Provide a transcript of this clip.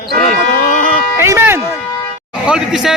Amen! All 57.